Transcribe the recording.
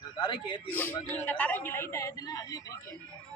கரைக்கு ஏத்திடுவோம். இந்த கரைக்கு லைட்டா ஏத்துனா அதுவே பைக்.